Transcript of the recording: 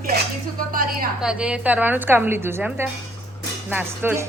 બેસીશું તો તરી નાખ. તો આજે તરવાનું જ કામ લીધું છે એમ ત્યાં નાસ્તો જ.